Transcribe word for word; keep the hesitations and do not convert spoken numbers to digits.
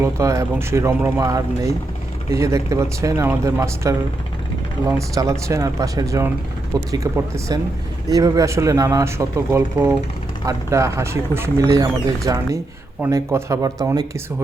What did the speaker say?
এবং সেই রমরমা আর নেই। এই যে দেখতে পাচ্ছেন আমাদের মাস্টার লঞ্চ চালাচ্ছেন আর পাশের জন পত্রিকা পড়তেছেন। এইভাবে আসলে নানা শত গল্প, আড্ডা, হাসি খুশি মিলেই আমাদের জার্নি, অনেক কথাবার্তা, অনেক কিছু।